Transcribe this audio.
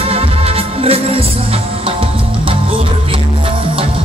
Regresa por piedad.